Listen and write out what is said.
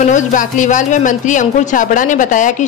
मनोज बाकलीवाल व मंत्री अंकुर छाबड़ा ने बताया कि